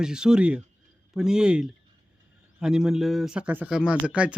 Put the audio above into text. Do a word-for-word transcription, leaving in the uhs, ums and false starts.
म्हणजे सूर्य पण येईल. आणि म्हणलं सकाळ सकाळ माझं काय.